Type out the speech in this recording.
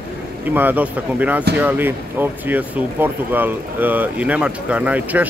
Ima dosta kombinacija, ali opcije su Portugal i Nemačka najčešće.